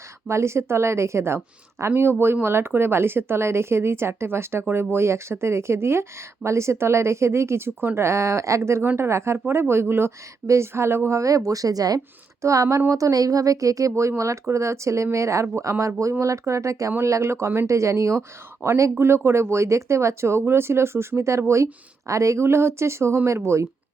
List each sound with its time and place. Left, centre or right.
0.3 s speech: right
11.2 s speech: right
11.9 s speech: right